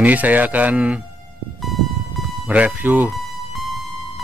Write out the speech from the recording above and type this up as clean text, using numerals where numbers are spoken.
Ini saya akan mereview.